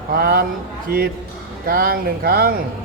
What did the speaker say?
ผ่านขีดกลางหนึ่งครั้ง